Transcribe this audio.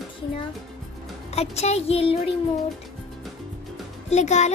थी ना। अच्छा ये लो रिमोट लगा लो।